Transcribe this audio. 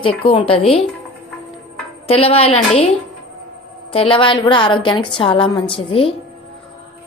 ఎక్కువ ఉంటుంది. తెల్లవాయలండి, తెల్లవాయలు కూడా ఆరోగ్యానికి చాలా మంచిది.